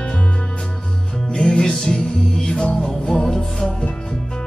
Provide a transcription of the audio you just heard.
New Year's Eve on the waterfront.